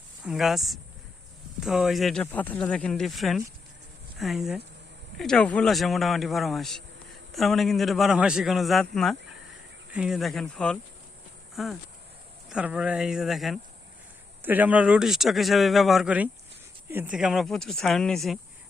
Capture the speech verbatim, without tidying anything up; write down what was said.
গাছ। তো এই যে এটা পাতাটা দেখেন ডিফারেন্ট, এই যে এটাও ফুল আসে মোটামুটি বারো মাস, তার মানে কিন্তু এটা বারো মাসই কোনো জাত না। এই যে দেখেন ফল, হ্যাঁ। তারপরে এই যে দেখেন, তো এটা আমরা রুট স্টক হিসাবে ব্যবহার করি, এর থেকে আমরা প্রচুর সায়ন নিয়েছি।